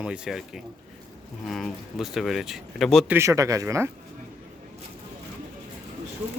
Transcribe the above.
হয়েছে আর কি। বুঝতে পেরেছি। এটা 3200 টাকা আসবে না?